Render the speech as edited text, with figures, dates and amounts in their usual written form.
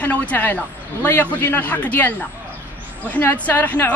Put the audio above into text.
سبحانه وتعالى، الله ياخذ لنا الحق ديالنا. وحنا هاد الساعة حنا.